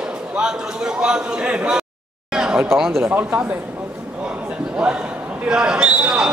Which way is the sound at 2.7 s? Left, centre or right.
Centre.